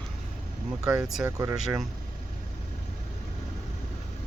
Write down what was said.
Вмикається екорежим.